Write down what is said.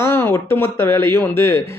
ஒட்டுமொத்த வேலையும் வந்து.